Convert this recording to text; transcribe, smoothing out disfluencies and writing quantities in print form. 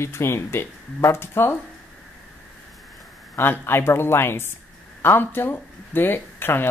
Between the vertical and eyebrow lines until the cranial.